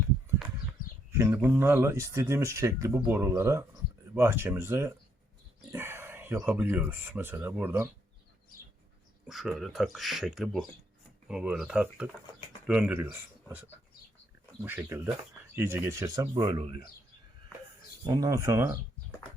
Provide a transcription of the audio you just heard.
Şimdi bunlarla istediğimiz şekli bu borulara bahçemizde yapabiliyoruz. Mesela buradan şöyle takış şekli bu. Bunu böyle taktık, döndürüyoruz. Mesela bu şekilde iyice geçirsem böyle oluyor. Ondan sonra